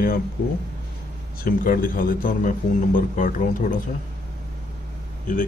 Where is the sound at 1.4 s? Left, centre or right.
Left.